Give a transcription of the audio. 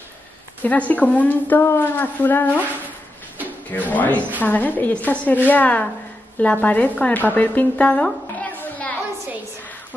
Tiene así como un tono azulado. ¡Qué guay! A ver, y esta sería la pared con el papel pintado. Regular. Un 6.